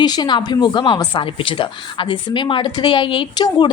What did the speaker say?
അഭിമുഖം അവസാനിപ്പിച്ചത്. അതേസമയം അടുത്തിടെയായി ഏറ്റവും കൂടുതൽ